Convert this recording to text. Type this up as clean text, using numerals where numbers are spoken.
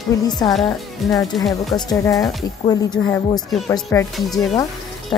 Equally सारा जो है वो कस्टर्ड है, इक्वली जो है वो इसके ऊपर स्प्रेड कीजिएगा।